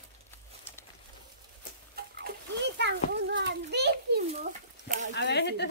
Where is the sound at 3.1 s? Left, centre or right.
Right.